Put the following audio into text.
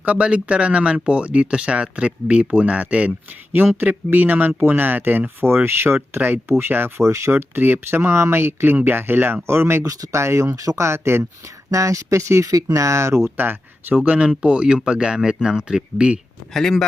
Kabaligtaran naman po dito sa trip B po natin. Yung trip B naman po natin, for short ride po siya, for short trip, sa mga maikling biyahe lang or may gusto tayong sukatin na specific na ruta. So ganun po yung paggamit ng trip B. Halimbawa,